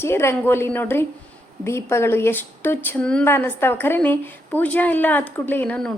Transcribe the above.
ರಂಗೋಲಿ ನೋಡ್ರಿ, ದೀಪಗಳು ಎಷ್ಟು ಚಂದ ಅನ್ನಿಸ್ತಾವ ಖರೇನೆ. ಪೂಜಾ ಎಲ್ಲ ಆದ ಕೂಡಲೇ ಏನೋ.